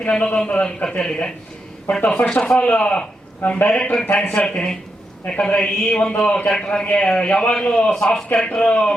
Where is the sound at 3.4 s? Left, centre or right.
Left.